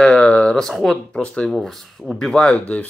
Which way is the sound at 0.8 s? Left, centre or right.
Centre.